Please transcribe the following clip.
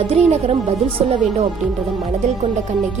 மதுரை நகரம் பதில் சொல்ல வேண்டும் அப்படின்றத மனதில் கொண்ட கண்ணகி.